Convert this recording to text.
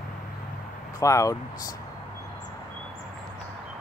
Clouds.